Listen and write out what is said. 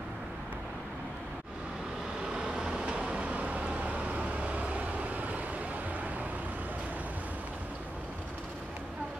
(no speech)